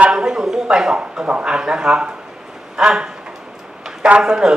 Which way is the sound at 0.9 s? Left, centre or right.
Right.